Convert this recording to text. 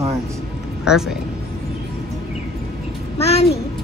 Perfect. Mommy.